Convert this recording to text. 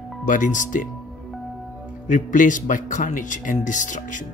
But instead, replaced by carnage and destruction.